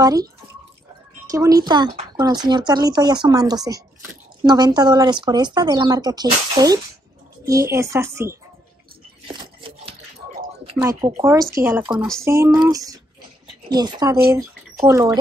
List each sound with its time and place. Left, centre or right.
0.0 s speech: centre
1.3 s speech: centre
9.3 s a sound: centre
10.8 s speech: centre
12.3 s speech: centre